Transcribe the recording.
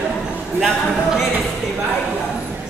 Las mujeres que bailan.